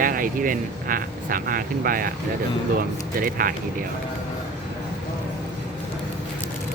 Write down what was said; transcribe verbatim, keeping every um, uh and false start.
กไอ้ที่เป็น R สาม R ขึ้นไปอ่ะ แล้วเดี๋ยวรวมจะได้ถ่ายทีเดียว